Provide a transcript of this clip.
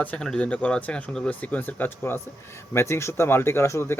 আছে, এখানে ডিজাইনটা করা আছে, এখানে সুন্দর করে সিকোয়েন্সের কাজ করা আছে, ম্যাচিং সুতা, মাল্টি কালার সুতা দিয়ে।